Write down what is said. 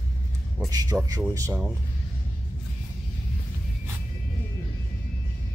Looks structurally sound.